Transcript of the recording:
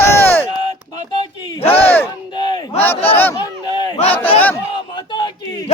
Bharat Mata key Jai. Vande Mataram. Vande Mataram. Mata key.